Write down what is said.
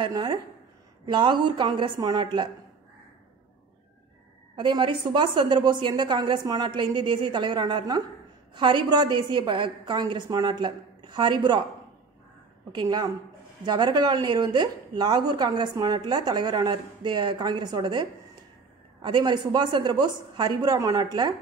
லாகூர் காங்கிரஸ் மாநாட்டில். அதே மாதிரி சுபாஷ் சந்திரபோஸ் எந்த காங்கிரஸ் மாநாட்டில் இந்திய தேசிய தலைவரானார்னா ஹரிபுரா தேசிய காங்கிரஸ் மாநாட்டில், ஹரிபுரா. ஓகேங்களா? ஜவஹர்லால் நேரு வந்து லாகூர் காங்கிரஸ் மாநாட்டில் தலைவரானார் காங்கிரஸோடது. அதே மாதிரி சுபாஷ் சந்திரபோஸ் ஹரிபுரா மாநாட்டில்.